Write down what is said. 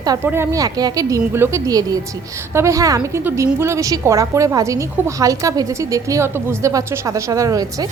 তারপরে আমি একে একে ডিমগুলোকে দিয়ে দিয়েছি। তবে হ্যাঁ, আমি কিন্তু ডিমগুলো বেশি কড়া করে ভাজিনি, খুব হালকা ভেজেছি, দেখলেই অত বুঝতে পারছো সাদা সাদা রয়েছে।